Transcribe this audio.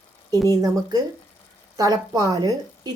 ഇനി നമുക്ക് തലപ്പാൽ.